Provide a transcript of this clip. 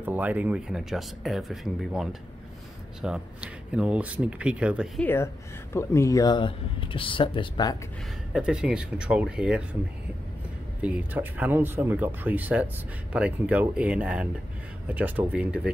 The lighting, we can adjust everything we want. So, you know, a little sneak peek over here, but let me just set this back. Everything is controlled here from the touch panels, and we've got presets, but I can go in and adjust all the individual.